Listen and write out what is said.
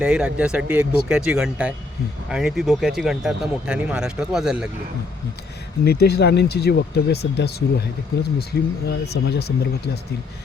राज्यासाठी एक धोक्याची घंटा आहे आणि ती धोक्याची घंटा आता मोठ्याने महाराष्ट्रात वाजायला लागली. नितेश राणेंची जी वक्तव्य सध्या सुरू आहेत, एकूणच मुस्लिम समाजासंदर्भातले असतील.